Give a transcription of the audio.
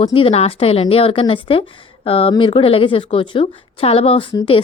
ఇది నా స్టైల్ అండి. ఎవరికైనా నచ్చితే మీరు కూడా ఇలాగే చేసుకోవచ్చు. చాలా బాగా వస్తుంది.